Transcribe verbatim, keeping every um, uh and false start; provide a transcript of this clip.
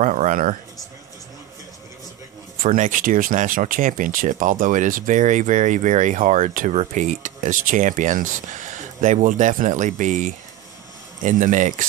Frontrunner for next year's national championship. Although it is very, very, very hard to repeat as champions, they will definitely be in the mix.